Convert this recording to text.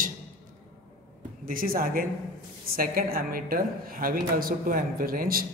This is again second ammeter having also 2 ampere range.